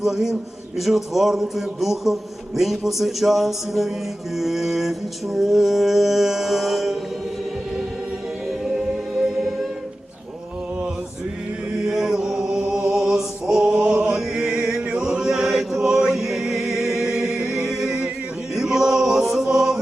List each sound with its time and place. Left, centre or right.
0.0 s mantra: centre
0.8 s a man's voice: centre
4.4 s mantra: centre
8.4 s music: centre
11.9 s chant: centre
14.6 s music: right
14.9 s choir: right
16.1 s music: centre
16.4 s music: centre
18.5 s chant: centre